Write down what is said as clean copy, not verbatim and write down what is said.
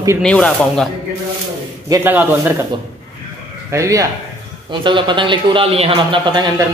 फिर नहीं उड़ा पाऊंगा। गेट लगा दो, अंदर कर दो। भैया उन सब का पतंग लेके उड़ा लिए, हम अपना पतंग अंदर।